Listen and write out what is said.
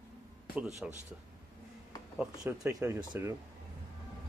Bu da çalıştı. Bak şöyle tekrar gösteriyorum.